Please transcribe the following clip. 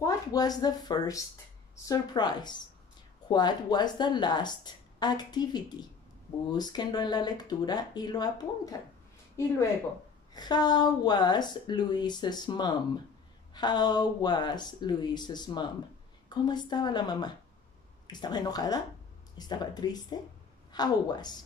What was the first surprise? What was the last activity? Búsquenlo en la lectura y lo apuntan. Y luego, how was Luis's mom? How was Luis's mom? ¿Cómo estaba la mamá? ¿Estaba enojada? ¿Estaba triste? How was?